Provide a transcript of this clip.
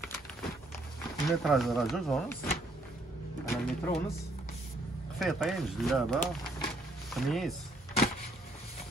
ال métrage راه 2.5 على متر ونص، قفيطين، جلابه، قميص.